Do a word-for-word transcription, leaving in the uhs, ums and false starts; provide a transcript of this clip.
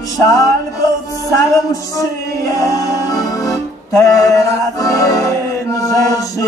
Szal pod całą szyję, teraz wiem, że żyję.